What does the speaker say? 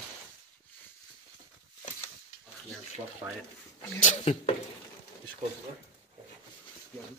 Yeah, fluffed by it. Just close the door. Yeah.